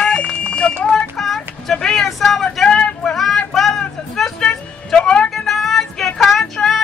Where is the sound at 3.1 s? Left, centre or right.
Centre.